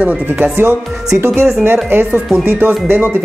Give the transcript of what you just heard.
De notificación. Si tú quieres tener estos puntitos de notificación,